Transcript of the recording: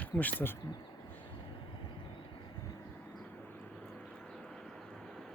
Çıkmıştır.